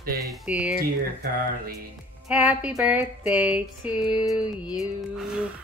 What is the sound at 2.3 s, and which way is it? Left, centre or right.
Speech, centre.